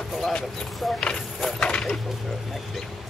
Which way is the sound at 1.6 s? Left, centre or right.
Left.